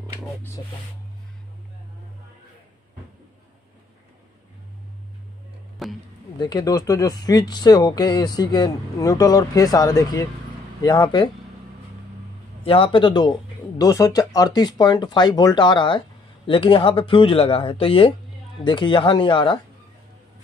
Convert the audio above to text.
एक सेकेंड। देखिए दोस्तों, जो स्विच से होके एसी के न्यूट्रल और फेस आ रहा है, देखिए यहाँ पे तो 238.5 वोल्ट आ रहा है, लेकिन यहाँ पे फ्यूज लगा है तो ये देखिए यहाँ नहीं आ रहा।